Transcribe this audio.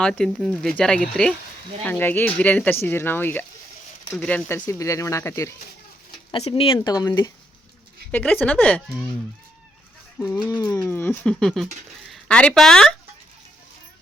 ನಾವು ತಿಂದು ತಿಂದು ಬೇಜಾರಾಗಿತ್ತು ರೀ. ಹಾಗಾಗಿ ಬಿರಿಯಾನಿ ತರಿಸಿದ್ರಿ ನಾವು. ಈಗ ಬಿರಿಯಾನಿ ತರಿಸಿ ಬಿರಿಯಾನಿ ಉಣಾಕತ್ತೀವಿ ರೀ. ಹಸಿಪ್, ನೀ ಏನು ತೊಗೊಂಬಂದಿ? ಎಗ್ ರೈಸ್ ಅನ್ನೋದು. ಹ್ಞೂ ಆರಿಪಾ.